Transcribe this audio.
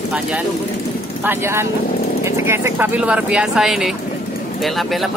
Tanjakan ecek-ecek tapi luar biasa ini. Bela-bela.